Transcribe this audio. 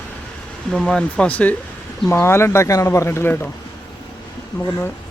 ഇപ്പം അൻഫാസ് മാല ഉണ്ടാക്കാനാണ് പറഞ്ഞിട്ടുള്ളത് കേട്ടോ. നമുക്കൊന്ന്.